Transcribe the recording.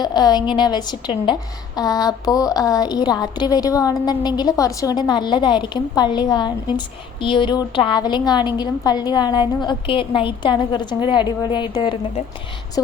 ഇങ്ങനെ വെച്ചിട്ടുണ്ട്. അപ്പോൾ ഈ രാത്രി വരുവാണെന്നുണ്ടെങ്കിൽ കുറച്ചും കൂടി നല്ലതായിരിക്കും. പള്ളി കാണാൻ, മീൻസ് ഈ ഒരു ട്രാവലിംഗ് ആണെങ്കിലും പള്ളി കാണാനും ഒക്കെ നൈറ്റാണ് കുറച്ചും കൂടി അടിപൊളിയായിട്ട് വരുന്നത്. സോ.